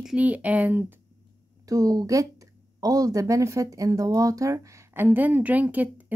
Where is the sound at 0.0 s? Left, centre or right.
Centre.